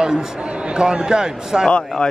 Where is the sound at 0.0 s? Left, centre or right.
Right.